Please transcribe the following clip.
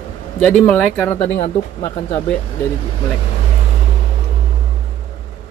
Jadi melek karena tadi ngantuk makan cabe, jadi melek.